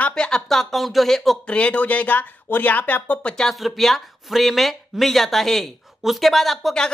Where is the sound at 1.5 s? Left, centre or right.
Centre.